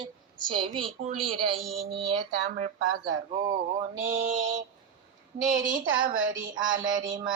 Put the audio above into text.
செவி குளிர இனிய தமிழ் பகர்வோனே. நெறி தவறி அலறி.